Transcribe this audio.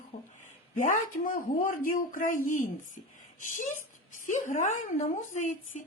П'ять ми горді українці, шість всі граємо на музиці.